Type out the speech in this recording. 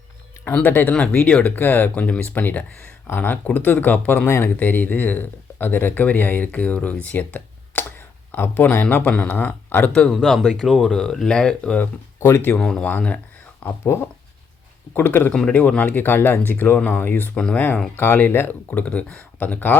அந்த டயத்தில் நான் வீடியோ எடுக்க கொஞ்சம் மிஸ் பண்ணிட்டேன். ஆனால் கொடுத்ததுக்கு அப்புறம் தான் எனக்கு தெரியுது அது ரெக்கவரி ஆகிருக்கு ஒரு விஷயத்த. அப்போது நான் என்ன பண்ணேன்னா, அடுத்தது வந்து 50 கிலோ ஒரு கோழி தீவனம் ஒன்று வாங்கினேன். அப்போது கொடுக்கறதுக்கு முன்னாடி ஒரு நாளைக்கு காலைல 5 கிலோ நான் யூஸ் பண்ணுவேன் காலையில் கொடுக்குறது. அப்போ அந்த.